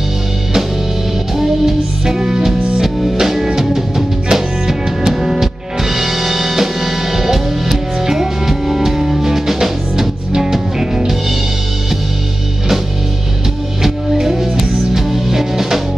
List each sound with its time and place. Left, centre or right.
1.4 s music: centre
2.8 s music: centre
3.2 s music: centre
13.8 s music: centre